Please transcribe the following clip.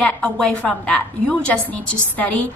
Get away from that. You just need to study.